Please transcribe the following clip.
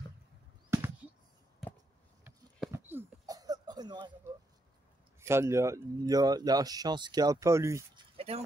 Oh non, ça va. La chance qu'il n'y a pas lui.